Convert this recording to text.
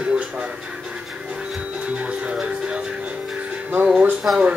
Horsepower. 2 horsepower is 1,000 pounds. No, horsepower.